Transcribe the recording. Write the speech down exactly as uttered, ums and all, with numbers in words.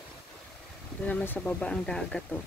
Doon naman sa baba ang dagat, oh.